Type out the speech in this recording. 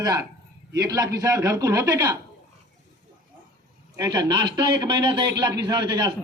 1,20,000 घरकुल होते का? याचा नाश्ता एक महिन्याचा 1,20,000च्या जास्त.